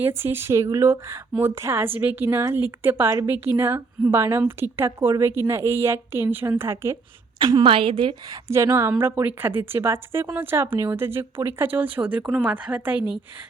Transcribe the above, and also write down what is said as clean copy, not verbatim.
দিয়েছি সেগুলো মধ্যে আসবে কি না, লিখতে পারবে কি না, বানান ঠিকঠাক করবে কি না, এই এক টেনশন থাকে মায়েদের, যেন আমরা পরীক্ষা দিচ্ছি। বাচ্চাদের কোনো চাপ নেই, ওদের যে পরীক্ষা চলছে ওদের কোনো মাথা ব্যথাই নেই।